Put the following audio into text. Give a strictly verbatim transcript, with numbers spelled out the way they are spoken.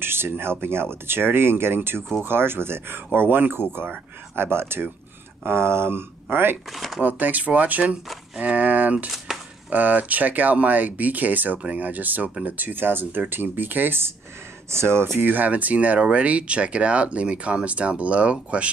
Interested in helping out with the charity and getting two cool cars with it, or one cool car. I bought two. Um, all right. Well, thanks for watching, and uh, check out my B case opening. I just opened a two thousand thirteen B case. So if you haven't seen that already, check it out. Leave me comments down below. Questions.